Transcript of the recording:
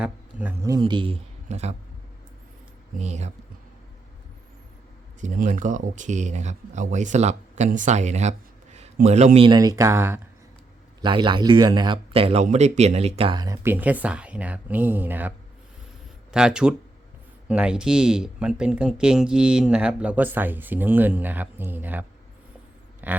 ครับ หนังนิ่มดีนะครับ นี่ครับ สีน้ำเงินก็โอเคนะครับ เอาไว้สลับกันใส่นะครับ เหมือนเรามีนาฬิกา หลายๆเรือนนะครับ แต่เราไม่ได้เปลี่ยนนาฬิกานะ เปลี่ยนแค่สายนะครับ นี่นะครับ ถ้าชุด ไหนที่มันเป็นกางเกงยีนนะครับ เราก็ใส่สีน้ำเงินนะครับ นี่นะครับ